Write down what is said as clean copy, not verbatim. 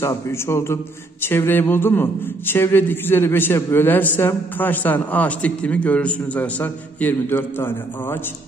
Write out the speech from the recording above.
Çarpı 3 oldu. Çevreyi buldum mu? Çevreyi 2 üzeri 5'e bölersem kaç tane ağaç diktiğimi görürsünüz arkadaşlar. 24 tane ağaç.